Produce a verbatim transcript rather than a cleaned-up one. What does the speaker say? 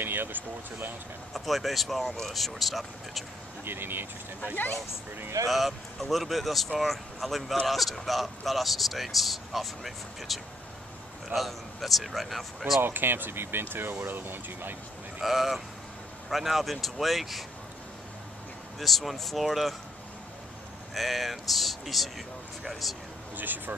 Any other sports at Lowndes County? I play baseball. I'm a shortstop and a pitcher. You get any interest in baseball, recruiting it? Uh, a little bit thus far. I live in Valdosta. Valdosta State's offered me for pitching. But other than that's it right now for baseball. What all camps have you been to, or what other ones you might maybe? Uh, right now I've been to Wake, this one, Florida, and E C U. I forgot E C U. Is this your first?